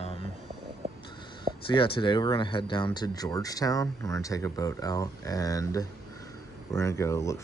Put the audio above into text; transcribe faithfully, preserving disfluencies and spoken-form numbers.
Um, so yeah, today we're gonna head down to Georgetown. We're gonna take a boat out and we're gonna go look